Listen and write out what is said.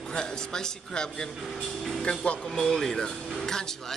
Spicy crab 跟 guacamole 的，看起来。